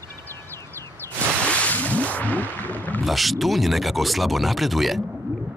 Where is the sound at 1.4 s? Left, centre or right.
Centre.